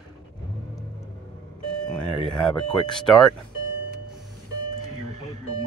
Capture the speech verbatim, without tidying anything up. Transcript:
There you have a quick start.